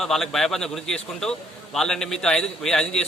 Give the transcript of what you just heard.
వాళ్ళకి భయపడిన గురి చేసుకుంటూ వాళ్ళ నిమిత్తం ఐదు.